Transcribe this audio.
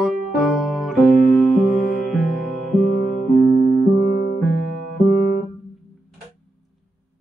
도리.